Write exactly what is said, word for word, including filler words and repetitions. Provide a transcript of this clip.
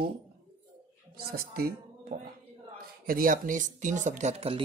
सस्ती पोरा। यदि आपने इस तीन शब्द याद कर लिए।